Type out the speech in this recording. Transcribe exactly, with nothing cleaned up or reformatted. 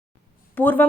పూర్వం.